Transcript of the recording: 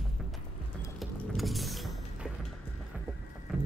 (no speech)